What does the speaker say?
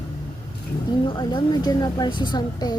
Di nyo alam na dyan na pala si San Pedro.